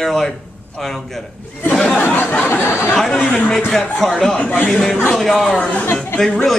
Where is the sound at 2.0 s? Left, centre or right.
Left.